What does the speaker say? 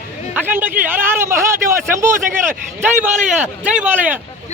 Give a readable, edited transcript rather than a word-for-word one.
అఖండకి Hara Hara Mahadeva Shambho Shankara, Jai Balayya, Jai Balayya.